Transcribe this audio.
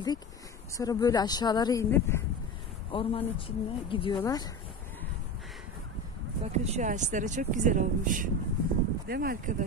Sonra böyle aşağılara inip orman içine gidiyorlar. Bakın şu ağaçlara, çok güzel olmuş. Değil mi arkadaşlar?